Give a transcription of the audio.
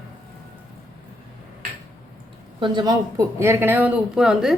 கொஞ்சமாக உப்பு. ஏற்கனவே வந்து உப்பு வந்து